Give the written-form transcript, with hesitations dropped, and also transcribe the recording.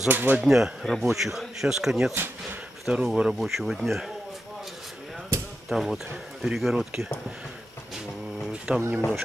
За 2 дня рабочих. Сейчас конец второго рабочего дня. Там вот перегородки. Там немножко.